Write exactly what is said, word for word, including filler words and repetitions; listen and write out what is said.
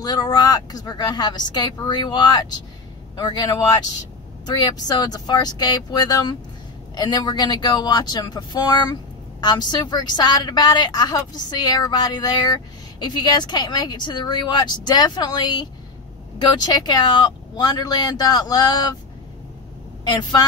Little Rock because we're going to have Escape a rewatch, and we're going to watch three episodes of Farscape with them, and then we're going to go watch them perform. I'm super excited about it. I hope to see everybody there. If you guys can't make it to the rewatch, definitely go check out wonderland dot love and find